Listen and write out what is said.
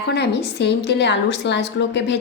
এখন আমি সেম তেলে আলুর স্লাইসগুলোকে ভেজে।